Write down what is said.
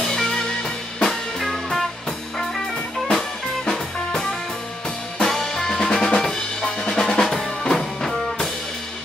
(no speech)